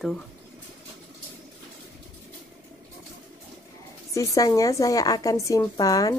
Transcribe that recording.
Tuh. Sisanya saya akan simpan